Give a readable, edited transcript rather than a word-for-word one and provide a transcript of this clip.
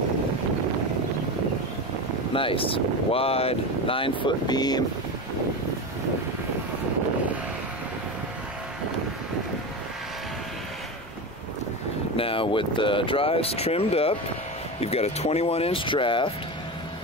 Nice, wide, 9-foot beam. Now with the drives trimmed up, you've got a 21-inch draft.